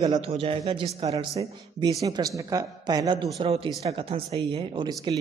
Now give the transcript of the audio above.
गलत हो जाएगा, जिस कारण से 20वें प्रश्न का पहला, दूसरा और तीसरा कथन सही है और इसके लिए।